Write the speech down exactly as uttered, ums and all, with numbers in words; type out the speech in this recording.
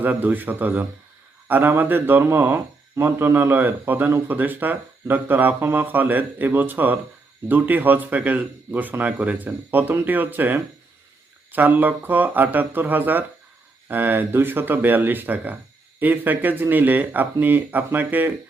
হাজার দুইশত জন। আর আমাদের ধর্ম মন্ত্রণালয়ের প্রধান উপদেষ্টা ডক্টর আ ফ ম খালেদ এবছর দুটি হজ প্যাকেজ ঘোষণা করেছেন। প্রথমটি হচ্ছে চার লক্ষ আটাত্তর হাজার দুইশত বিয়াল্লিশ টাকা। এই প্যাকেজ নিলে আপনি আপনাকে।